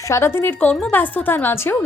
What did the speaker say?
সারাদিনের কর্মব্যস্ততার মাঝেও।